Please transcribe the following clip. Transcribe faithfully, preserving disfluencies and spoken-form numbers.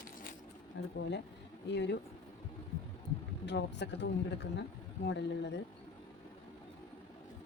അതുപോലെ ഈ ഒരു ഡ്രോപ്സ് ഒക്കെ തൂങ്ങി കിടക്കുന്ന മോഡലിലുള്ളത്.